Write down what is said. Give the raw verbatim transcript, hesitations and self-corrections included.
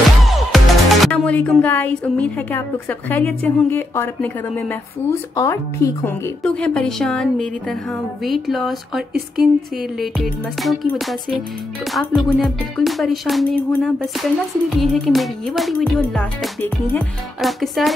अस्सलामुअलैकुम गाइस, उम्मीद है कि आप लोग सब खैरियत से होंगे और अपने घरों में महफूज और ठीक होंगे। लोग हैं परेशान मेरी तरह वेट लॉस और स्किन से रिलेटेड मसलों की वजह से, तो आप लोगों ने अब बिल्कुल भी परेशान नहीं होना। बस करना सिर्फ ये है कि मेरी ये वाली वीडियो लास्ट तक देखनी है और आपके सारे।